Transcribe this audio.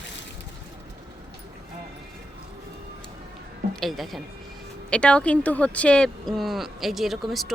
এই দেখেন, এটাও কিন্তু হচ্ছে এই যে এরকম।